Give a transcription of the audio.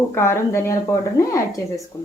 కారం, ధనియాల పౌడర్ని యాడ్ చేసేసుకుందాం.